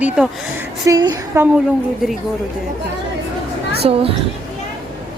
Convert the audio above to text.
Dito si Pangulong Rodrigo Duterte. So,